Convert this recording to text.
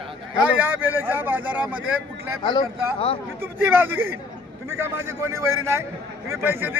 का या बेलेच्या बाजारामध्ये कुठल्याही प्रकारचा मी तुमची बाजू घेईन. तुम्ही काय माझे कोणी वैरी नाही. तुम्ही पैसे.